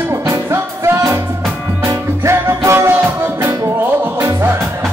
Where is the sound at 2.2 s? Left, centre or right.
Right.